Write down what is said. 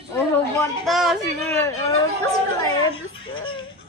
ओहो, बर्ता। कसको लागि?